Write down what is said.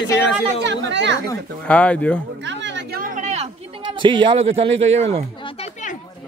Ay, Dios. Sí, ya los que están listos, llévenlo. Levanta el pie.